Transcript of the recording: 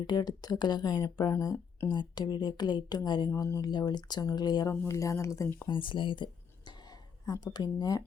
Video എടുത്ത് വെക്കലൊക്കെ കഴിഞ്ഞപ്പോഴാണ് മറ്റേ വീഡിയോക്ക് ലൈറ്റും കാര്യങ്ങളൊന്നുമില്ല, വെളിച്ചമൊന്നും ക്ലിയറൊന്നുമില്ല എന്നുള്ളത് എനിക്ക് മനസ്സിലായത്. അപ്പോൾ പിന്നെ.